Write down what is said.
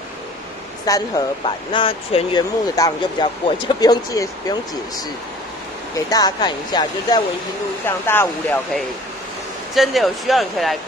三合板。那全原木的当然就比较贵，就不用解释，给大家看一下。就在文心路上，大家无聊可以，真的有需要你可以来。